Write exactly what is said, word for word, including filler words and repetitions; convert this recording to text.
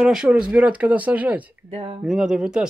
Хорошо разбирать, когда сажать. Да. Не надо вытаскивать.